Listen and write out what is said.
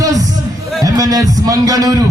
MNS Mangaluru.